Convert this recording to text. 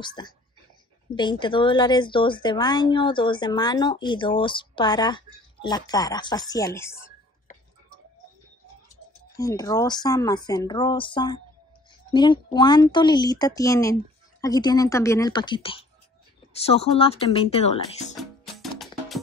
Gusta. $20, 2 de baño, 2 de mano y 2 para la cara, faciales. En rosa, más en rosa. Miren cuánto lilita tienen. Aquí tienen también el paquete. Soho Loft en $20.